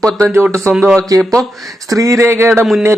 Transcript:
35 vote സ്വന്തമാക്കിയപ്പോൾ ശ്രീരേഖയുടെ മുന്നേറ്റം.